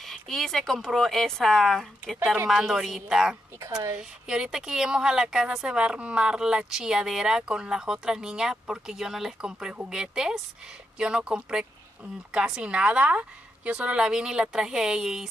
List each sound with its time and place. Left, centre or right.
0.0 s speech: centre
3.5 s speech: right
3.9 s speech: centre